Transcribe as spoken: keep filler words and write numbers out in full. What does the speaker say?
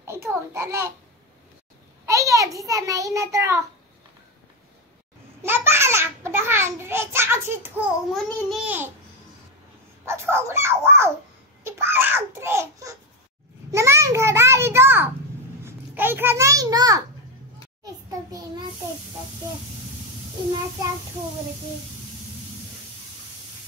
ꯑꯩ ꯊꯣꯡ ꯇꯠꯂꯦ꯫ ꯑꯩ ꯒꯦꯝꯁꯤ ꯁꯥꯟꯅꯩ ꯅꯠꯇ꯭ꯔꯣ? ꯅꯄꯥ ꯂꯥꯛꯄꯗ ꯍꯥꯟꯗ꯭ꯔꯦ ꯆꯥꯛꯁꯤ ꯊꯣꯡꯉꯨꯅꯤꯅꯦ꯫ ꯊꯣꯡꯉꯨ ꯂꯥꯛꯑꯣ, ꯏꯄꯥ ꯂꯥꯛꯇ꯭ꯔꯦ꯫ ꯅꯃꯥꯡ ꯈꯠꯅꯔꯤꯗꯣ ꯀꯩ ꯈꯠꯅꯩꯅꯣ? ꯀꯩꯁꯨ ꯇꯧꯗꯦ ꯏꯃꯥ, ꯀꯩꯁꯨ ꯇꯧꯗꯦ ꯏꯃꯥ, ꯆꯥꯛ ꯊꯣꯡꯉꯨꯔꯒꯦ꯫